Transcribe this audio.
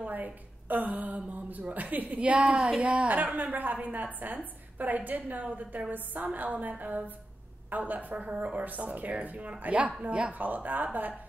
Like, oh, mom's right. Yeah. I don't remember having that sense, but I did know that there was some element of outlet for her or self-care, if you want. I don't know how to call it that, but.